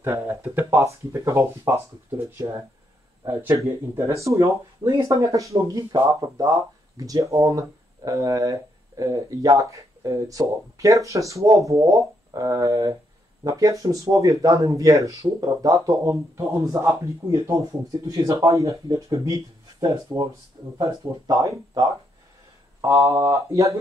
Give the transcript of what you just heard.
te paski, te kawałki pasków, które Ciebie interesują. No i jest tam jakaś logika, prawda, gdzie on jak co? Pierwsze słowo, na pierwszym słowie w danym wierszu, prawda, to on zaaplikuje tą funkcję, tu się zapali na chwileczkę bit first word time, tak? A jakby.